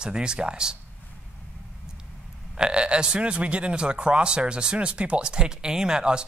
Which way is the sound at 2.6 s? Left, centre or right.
Centre.